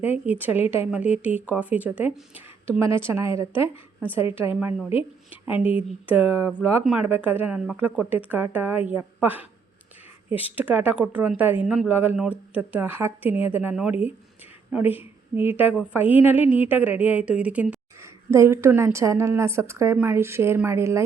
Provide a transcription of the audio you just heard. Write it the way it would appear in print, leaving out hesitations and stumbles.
ಈ ಚಳಿ ಟೈಮಲ್ಲಿ ಟೀ ಕಾಫಿ ಜೊತೆ ತುಂಬಾ ಚೆನ್ನಾಗಿರುತ್ತೆ. ಒಂದ್ಸರಿ ಟ್ರೈ ಮಾಡಿ ನೋಡಿ. ಆ್ಯಂಡ್ ಇದು ವ್ಲಾಗ್ ಮಾಡಬೇಕಾದ್ರೆ ನನ್ನ ಮಕ್ಳು ಕೊಟ್ಟಿದ್ದ ಕಾಟ, ಯಪ್ಪ ಎಷ್ಟು ಕಾಟ ಕೊಟ್ಟರು ಅಂತ ಇನ್ನೊಂದು ವ್ಲಾಗಲ್ಲಿ ನೋಡ್ತಾ ಹಾಕ್ತೀನಿ, ಅದನ್ನು ನೋಡಿ. ನೋಡಿ, ನೀಟಾಗಿ ಫೈನಲಿ ನೀಟಾಗಿ ರೆಡಿ ಆಯಿತು. ಇದಕ್ಕಿಂತ ದಯವಿಟ್ಟು ನನ್ನ ಚಾನಲ್ನ ಸಬ್ಸ್ಕ್ರೈಬ್ ಮಾಡಿ, ಶೇರ್ ಮಾಡಿ, ಲೈಕ್.